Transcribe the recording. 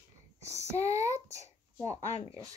Set. Well, I'm just